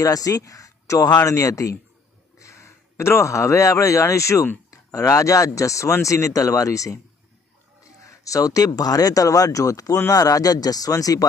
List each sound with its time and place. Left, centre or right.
0.0 s speech: left